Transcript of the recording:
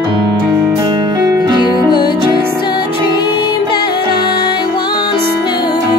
You were just a dream that I once knew.